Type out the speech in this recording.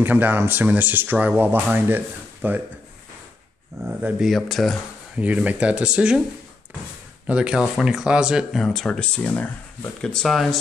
Come down, I'm assuming there's just drywall behind it, but that'd be up to you to make that decision. Another California closet. No, it's hard to see in there, but good size.